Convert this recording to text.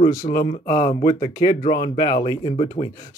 Jerusalem with the Kidron Valley in between.